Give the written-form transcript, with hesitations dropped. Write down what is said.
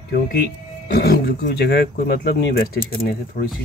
क्योंकि बिल्कुल जगह कोई मतलब नहीं वेस्टेज करने से, थोड़ी सी।